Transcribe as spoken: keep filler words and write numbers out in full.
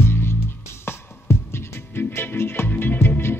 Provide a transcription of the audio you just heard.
(no speech)